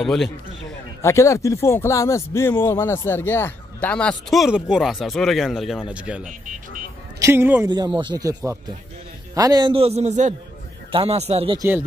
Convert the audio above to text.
Bo'ling. Akalar, telefon qilamiz, bemalol mana sizlarga Damas 4 deb qo'rasizlar, so'raganlarga mana jigarlar. King Long degan mashina kelib qolibdi. Ana endi o'zimizga Damaslarga keldik.